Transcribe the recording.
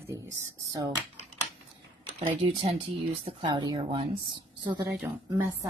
These. So, but I do tend to use the cloudier ones so that I don't mess